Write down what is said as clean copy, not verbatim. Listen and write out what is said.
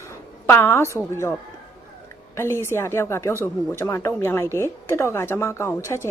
ပါဆိုပြီးတော့ ဗလီဆရာတယောက်ကပြောဆိုမှုကိုကျမတုံ့ပြန်လိုက်တယ်။ TikTok ကကျမအကောင့်ကိုချက်ချင်း